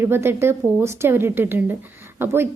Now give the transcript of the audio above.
78 post അവരിട്ടിട്ടുണ്ട്. അപ്പോൾ.